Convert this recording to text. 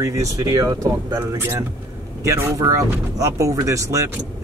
Previous video, I'll talk about it again. Get over up over this lip.